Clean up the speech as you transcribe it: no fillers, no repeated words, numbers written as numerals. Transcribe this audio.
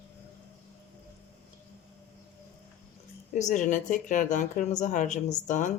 Üzerine tekrardan kırmızı harcımızdan.